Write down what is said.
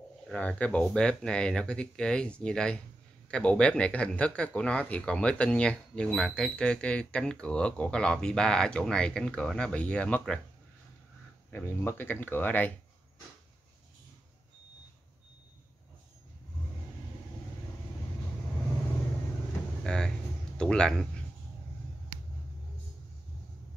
Rồi cái bộ bếp này nó có thiết kế như đây. Cái bộ bếp này cái hình thức của nó thì còn mới tinh nha, nhưng mà cái cánh cửa của cái lò vi ba ở chỗ này, cánh cửa nó bị mất rồi, nó bị mất cái cánh cửa ở đây. Tủ lạnh.